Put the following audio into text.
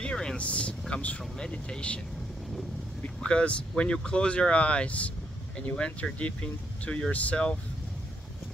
Experience comes from meditation, because when you close your eyes and you enter deep into yourself,